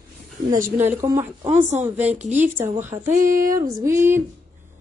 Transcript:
جبنا لكم واحد ensemble Van Cleef حتى هو خطير وزوين.